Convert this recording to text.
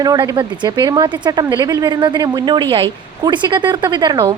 ോടനുബന്ധിച്ച് പെരുമാറ്റച്ചട്ടം നിലവിൽ വരുന്നതിന് മുന്നോടിയായി കുടിശ്ശിക തീർത്ത വിതരണവും.